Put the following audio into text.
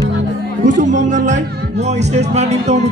कुसुम बमजनलाई म स्टेजमा निम्ताउनु।